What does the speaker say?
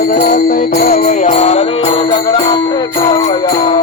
दगडात कवया. चले दगडाचे कवया.